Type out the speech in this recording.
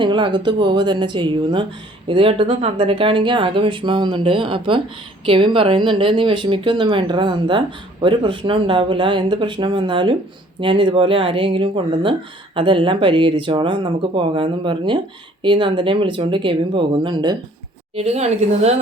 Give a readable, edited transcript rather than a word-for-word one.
നിങ്ങൾ അകത്ത് പോവുക തന്നെ ചെയ്യൂന്ന്. ഇത് കേട്ടത് നന്ദനക്കാണെങ്കിൽ ആകെ വിഷമാവുന്നുണ്ട്. അപ്പോൾ കെവിൻ പറയുന്നുണ്ട്, നീ വിഷമിക്കൊന്നും വേണ്ട നന്ദ, ഒരു പ്രശ്നം ഉണ്ടാവില്ല. എന്ത് പ്രശ്നം വന്നാലും ഞാൻ ഇതുപോലെ ആരെയെങ്കിലും കൊണ്ടുവന്ന് അതെല്ലാം പരിഹരിച്ചോളാം, നമുക്ക് പോകാമെന്നും പറഞ്ഞ് ഈ നന്ദനെ വിളിച്ചുകൊണ്ട് കെവിൻ പോകുന്നുണ്ട്. പിന്നീട് കാണിക്കുന്നത്